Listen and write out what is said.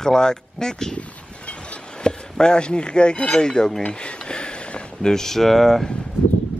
Gelijk, niks. Maar ja, als je niet gekeken hebt, weet je het ook niet. Dus.